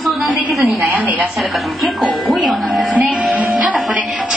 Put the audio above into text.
相談できずに悩んでいらっしゃる方も結構多いようなんですね。ただこれ。